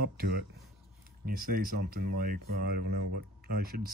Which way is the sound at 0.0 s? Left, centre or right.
Right.